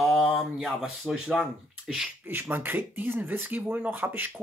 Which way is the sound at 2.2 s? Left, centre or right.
Right.